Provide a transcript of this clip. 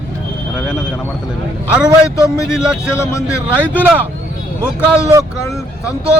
69 లక్షల మంది రైతుల ముఖాల్లో సంతోష.